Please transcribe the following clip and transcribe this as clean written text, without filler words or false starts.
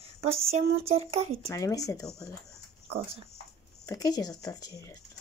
Possiamo cercare Ma le messe tu quelle? Cosa? Perché ci sono torce?